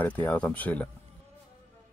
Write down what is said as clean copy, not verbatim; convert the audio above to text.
കാര്യത്തിൽ യാതൊരു സംശയമില്ല.